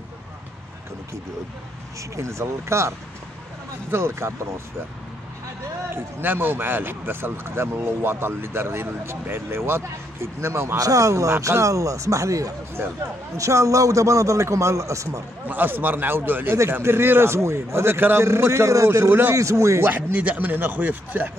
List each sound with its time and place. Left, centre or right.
2.0 s a man's voice: right
3.9 s a man's voice: right
5.9 s speech: right
10.8 s speech: right
12.7 s a man's voice: right
13.4 s speech: right
15.4 s a man's voice: right
19.3 s speech: right
19.8 s speech: right